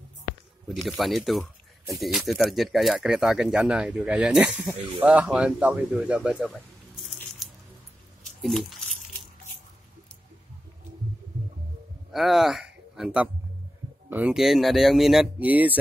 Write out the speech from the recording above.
Di depan itu. Nanti itu target kayak kereta kencana itu kayaknya. Iya. Wah, mantap itu sahabat-sahabat. Ini. Ah, mantap. Mungkin ada yang minat bisa.